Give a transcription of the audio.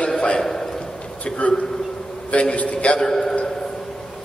Plan to group venues together.